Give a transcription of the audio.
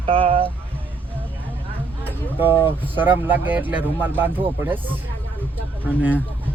તો શરમ લાગે એટલે રૂમાલ બાંધવો પડે અને.